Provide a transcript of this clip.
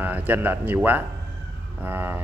Chênh lệch nhiều quá.